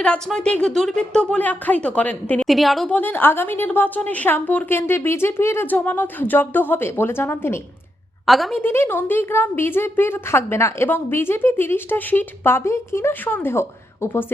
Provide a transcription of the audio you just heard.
রাজনৈতিক দুর্বৃত্ত বলে আখ্যায়িত করেন তিনি। তিনি আরও বলেন, আগামী নির্বাচনে শ্যামপুর কেন্দ্রে বিজেপির জমানত জব্দ হবে বলে জানান তিনি। আগামী দিনে নন্দীগ্রাম বিজেপির থাকবে না এবং বিজেপি 30টা সিট পাবে কিনা সন্দেহ। উপস্থিত।